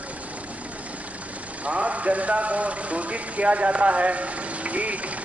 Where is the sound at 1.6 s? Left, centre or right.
Right.